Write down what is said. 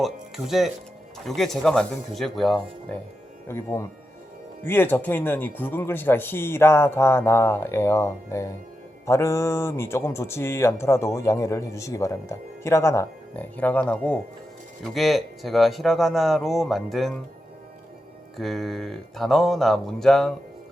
교재, 요게 제가 만든 교재고요. 네, 여기 보면 위에 적혀 있는 이 굵은 글씨가 히라가나예요. 네, 발음이 조금 좋지 않더라도 양해를 해주시기 바랍니다. 히라가나, 네, 히라가나고 요게 제가 히라가나로 만든 그 단어나 문장.